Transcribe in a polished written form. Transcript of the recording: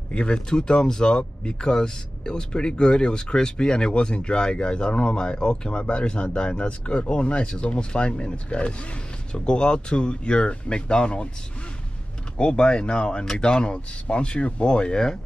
I give it 2 thumbs up because it was pretty good. It was crispy and it wasn't dry, guys. I don't know my, okay, my battery's not dying. That's good. Oh, nice. It's almost 5 minutes, guys. So go out to your McDonald's. Go buy it now. And McDonald's, sponsor your boy, yeah?